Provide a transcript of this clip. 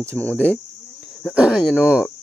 Ong·ode iano.